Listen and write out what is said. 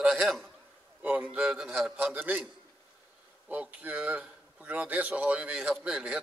Hem under den här pandemin. Och på grund av det så har ju vi haft möjlighet.